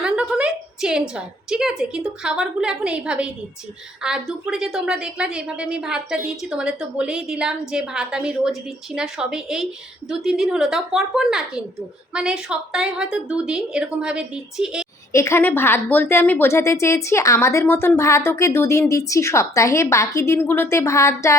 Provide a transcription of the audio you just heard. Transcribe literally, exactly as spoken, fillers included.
নানান রকমের চেঞ্জ হয়, ঠিক আছে? কিন্তু খাবারগুলো এখন এইভাবেই দিচ্ছি। আর দুপুরে যে তোমরা দেখলা যে এইভাবে আমি ভাতটা দিয়েছি, তোমাদের তো বলেই দিলাম যে ভাত আমি রোজ দিচ্ছি না, সবে এই দু তিন দিন হলো, তাও পরপর না কিন্তু, মানে সপ্তাহে হয়তো দুদিন এরকমভাবে দিচ্ছি। এখানে ভাত বলতে আমি বোঝাতে চেয়েছি আমাদের মতন ভাত ওকে দুদিন দিচ্ছি সপ্তাহে, বাকি দিনগুলোতে ভাত ডাল।